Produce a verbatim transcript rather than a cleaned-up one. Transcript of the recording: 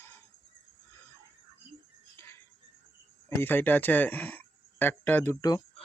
এই সাইডে আছে একটা, দুটো।